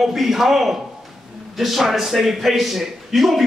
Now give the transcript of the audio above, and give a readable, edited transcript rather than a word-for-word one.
Be home. Just trying to stay patient. You gonna be